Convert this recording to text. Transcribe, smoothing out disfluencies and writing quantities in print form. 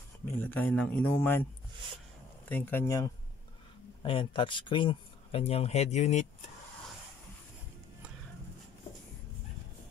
May lagay ng inuman. Ito yung kanyang, ayan, touchscreen, kanyang head unit.